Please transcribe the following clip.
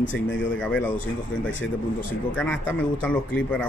15 y medio de Gabela, 237.5 canasta. Me gustan los Clippers a